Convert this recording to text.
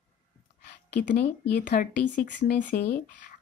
कितने, ये 36 में से।